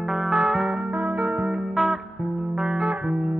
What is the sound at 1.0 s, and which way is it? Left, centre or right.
Music, right.